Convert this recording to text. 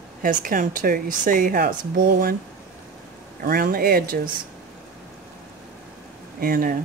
Has come to it. You see how it's boiling around the edges. And